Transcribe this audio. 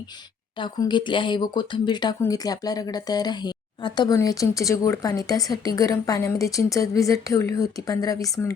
टाकून घेतले आहे व कोथिंबीर टाकून घेतली. आपला रगडा तयार आहे. आता बनवूया चिंचेचे गोड पाणी. त्यासाठी गरम पाण्यामध्ये चिंच भिजत ठेवली होती 15-20 मिनिट.